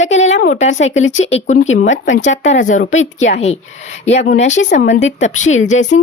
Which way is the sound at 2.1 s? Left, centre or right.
Left.